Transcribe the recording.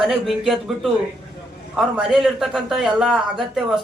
ಮನೆಗೆ ಬೆಂಕಿ ಹತ್ಬಿಟ್ಟು ಅವ್ರ ಮನೆಯಲ್ಲಿರ್ತಕ್ಕಂಥ ಎಲ್ಲ ಅಗತ್ಯ ವಸ್ತು.